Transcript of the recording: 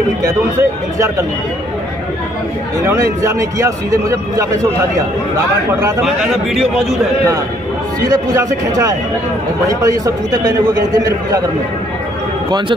कह दो उनसे इंतजार कर लें। इन्होंने इंतजार नहीं किया, सीधे मुझे पूजा पे से उठा दिया। रामायण पढ़ रहा था मैं, वीडियो मौजूद है। हाँ, सीधे पूजा से खींचा है और वहीं पर ये सब जूते पहने हुए गए थे मेरे पूजा घर में। कौन से?